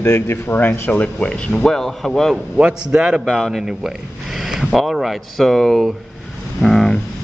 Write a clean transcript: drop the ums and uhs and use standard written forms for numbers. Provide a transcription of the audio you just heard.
The differential equation. Well, what's that about anyway? All right, so.